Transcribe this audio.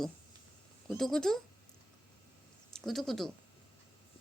কুতু কুতু কুতু কুতু।